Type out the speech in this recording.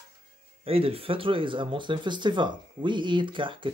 عيد الفطر is a Muslim festival. We eat كحك.